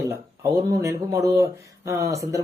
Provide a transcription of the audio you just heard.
ಅವ್ರನ್ನು ನೆನಪು ಮಾಡುವ ಸಂದರ್ಭ.